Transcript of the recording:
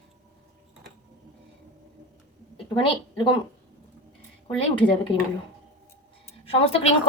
একটুখানি এরকম করলেই উঠে যাবে ক্রিমগুলো। সমস্ত ক্রিম।